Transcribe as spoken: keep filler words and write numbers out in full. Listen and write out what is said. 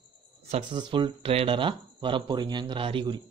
Successful ட்ரேடராக வரப்போகிறீங்கிற அறிகுறி.